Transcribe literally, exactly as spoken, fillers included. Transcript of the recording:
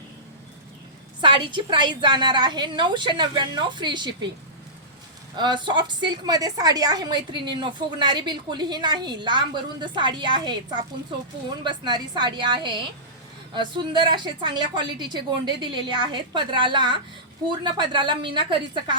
साडीची price जाणार आहे नऊशे नव्याण्णव, free shipping. Soft सिल्कमध्ये साडी आहे मैत्रिणींनो, फुगणारी बिलकुलही नाही. लांब रुंद साडी आहे, चापून चोपून बसणारी साडी आहे. अ, सुंदर असे चांगल्या क्वालिटीचे गोंडे दिलेले आहेत. पदराला, पूर्ण पदराला मीनाकरीचं काम.